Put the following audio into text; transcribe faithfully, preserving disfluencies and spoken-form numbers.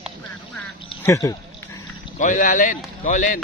Coi ra lên, coi lên.